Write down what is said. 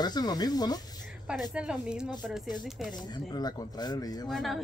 Parecen lo mismo, ¿no? Parecen lo mismo, pero sí es diferente. Siempre la contraria le llevan. Bueno,